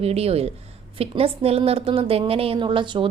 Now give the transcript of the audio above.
വീഡിയോയിൽ ഫിറ്റ്നസ് നിലനിർത്തുന്നതെങ്ങനെയെന്നുള്ള.